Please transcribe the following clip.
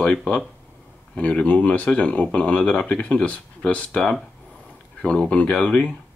Swipe up and you remove message and open another application, just press tab. If you want to open gallery,